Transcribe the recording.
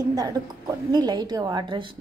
కింద అడుగు కొన్ని లైట్గా వాటర్ వేసిన.